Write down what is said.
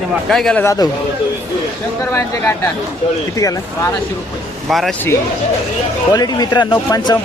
काय गेला जाधव? शंकरबाईंचे काटा. किती गेला? 1200 रुपये. 1200. क्वालिटी मित्रांनो, 55.